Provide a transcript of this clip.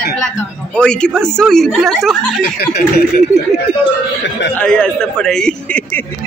Oye, ¿qué pasó? ¿Y el plato? Ahí está por ahí.